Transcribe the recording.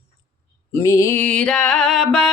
Mira.